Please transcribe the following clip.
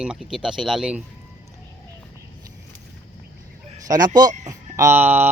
Makikita sa ilalim. Sana po.